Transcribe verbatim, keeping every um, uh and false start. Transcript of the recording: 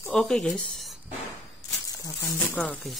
Oke guys, kita akan buka guys.